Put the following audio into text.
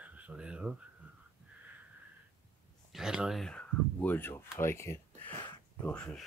That's not the end of it. Headline, words of flaking, daughters.